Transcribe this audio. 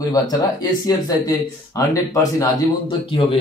করি বাচ্চারা এসি এর চাইতে 100% আজীবন তো কি হবে?